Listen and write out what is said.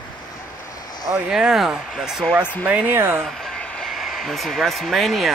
Oh yeah, that's WrestleMania. This is WrestleMania.